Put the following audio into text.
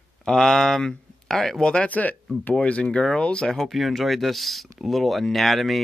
All right, well, that's it, boys and girls. I hope you enjoyed this little anatomy